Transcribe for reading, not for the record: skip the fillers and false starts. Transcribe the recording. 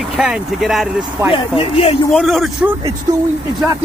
Can to get out of this fight, folks. Yeah, you want to know the truth? It's doing exactly.